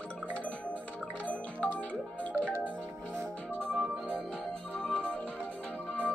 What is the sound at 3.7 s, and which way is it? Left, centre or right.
Music, right.